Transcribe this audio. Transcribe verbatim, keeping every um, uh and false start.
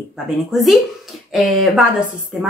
Va bene così. Eh, vado a sistemare.